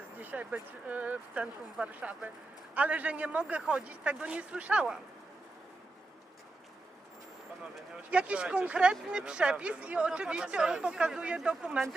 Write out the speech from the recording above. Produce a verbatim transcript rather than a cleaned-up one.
Dzisiaj być y, w centrum Warszawy, ale że nie mogę chodzić, tego nie słyszałam. Panowie, nie Jakiś konkretny przepis i oczywiście on pokazuje dokumenty.